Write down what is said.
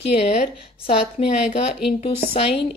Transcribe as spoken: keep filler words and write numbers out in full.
साथ में आएगा इंटू साइन।